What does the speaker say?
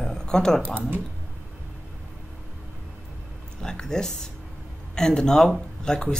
Control panel like this. And now, like we